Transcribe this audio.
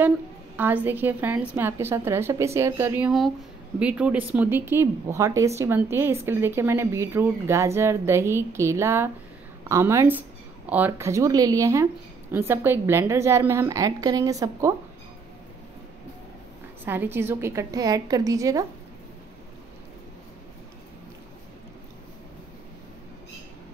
आज देखिए फ्रेंड्स, मैं आपके साथ रेसिपी शेयर कर रही हूँ बीटरूट स्मूदी की। बहुत टेस्टी बनती है। इसके लिए देखिए मैंने बीटरूट, गाजर, दही, केला, आमंड्स और खजूर ले लिए हैं। इन सबको एक ब्लेंडर जार में हम ऐड करेंगे। सबको सारी चीज़ों के इकट्ठे ऐड कर दीजिएगा।